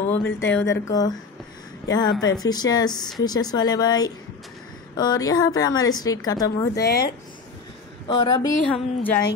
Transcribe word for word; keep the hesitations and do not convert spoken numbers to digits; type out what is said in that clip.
वो मिलते हैं उधर को। यहाँ पे फिशेस फिशेस वाले भाई। और यहाँ पे हमारे स्ट्रीट ख़त्म होते हैं और अभी हम जाएंगे।